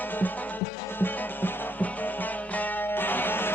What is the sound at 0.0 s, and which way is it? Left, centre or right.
Music, left.